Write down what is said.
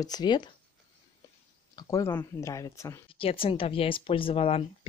Цвет, какой вам нравится. Гиацинтов я использовала.